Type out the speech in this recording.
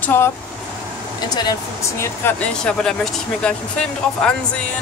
Laptop. Internet funktioniert gerade nicht, aber da möchte ich mir gleich einen Film drauf ansehen.